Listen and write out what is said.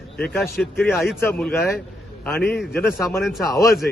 एका शेतकरी आईचा मुलगा आहे आणि जनसामान्यांचा आवाज आहे.